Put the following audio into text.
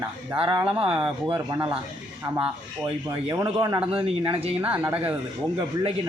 தாராளமாக புகார் பண்ணலாம். ஆமாம், இப்போ எவனுக்கோ நடந்தது நீங்கள் நினச்சிங்கன்னா நடக்காது. உங்கள் பிள்ளைக்கு.